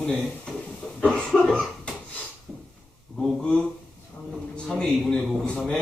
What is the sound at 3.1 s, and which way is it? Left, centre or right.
Speech, centre.